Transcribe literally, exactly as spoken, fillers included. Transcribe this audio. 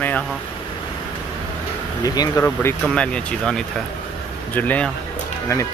हाँ, यकीन करो बड़ी कम्मै आह्लियां चीज़ां न इत्थै। जुल्ले आं इन्हां।